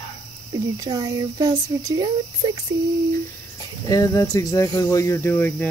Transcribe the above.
When you try your best, but you don't succeed. And that's exactly what you're doing now.